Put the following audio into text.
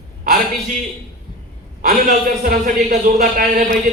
RTC आनंद अवचार सरांसाठी एकदा जोरदार टाळ्या पाहिजे.